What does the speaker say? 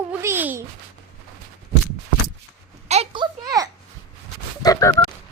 Ui. Ê, cút kìa.